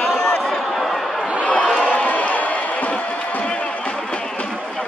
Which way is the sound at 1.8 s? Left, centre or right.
Left.